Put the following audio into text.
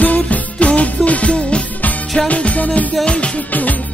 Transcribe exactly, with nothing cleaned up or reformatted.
Տուր, տուր, տուր, տուր, չանուտանեմ դե շուտուր։